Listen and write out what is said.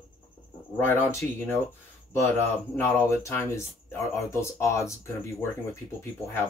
Right on to you, you know. But not all the time are those odds going to be working with people. People have